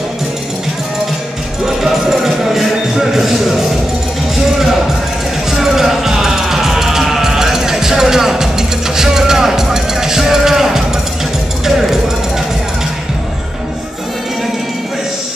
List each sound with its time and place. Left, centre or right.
1.8 s music: centre
5.5 s music: centre